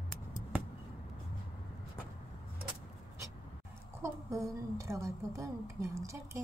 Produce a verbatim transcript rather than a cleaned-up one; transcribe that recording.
코 부분 들어갈 부분 그냥 짧게.